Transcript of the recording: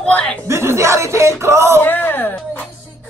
What? Did you see how they changed clothes? Yeah.